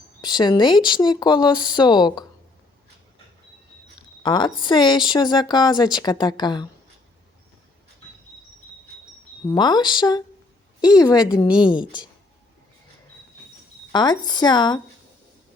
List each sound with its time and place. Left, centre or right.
0.2 s speech: centre
4.2 s speech: centre
9.5 s speech: centre
13.9 s speech: centre